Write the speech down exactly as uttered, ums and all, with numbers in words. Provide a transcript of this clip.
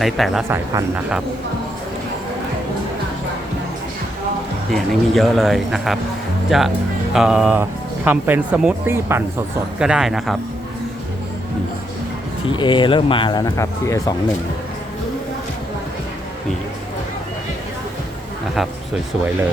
ในแต่ละสายพันธุ์นะครับ นี่อันนี้มีเยอะเลยนะครับ จะเอ่อทำเป็นสมูทตี้ปั่นสดๆ ก็ได้นะครับ ที เอ เริ่มมาแล้วนะครับ ที เอ สองหนึ่ง นี่ นะครับ สวยๆเลย